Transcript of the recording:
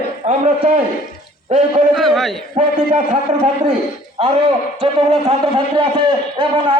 আমরা চাই এই কলেজে প্রতিটা ছাত্রছাত্রী, আরো যতগুলো ছাত্রছাত্রী আছে এবং।